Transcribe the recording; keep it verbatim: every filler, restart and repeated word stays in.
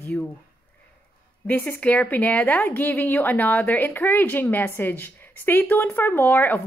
You. This is Claire Pineda giving you another encouraging message. Stay tuned for more of